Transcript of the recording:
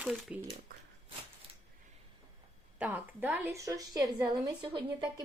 Копійок. Так, далі що ще взяли? Ми сьогодні таки.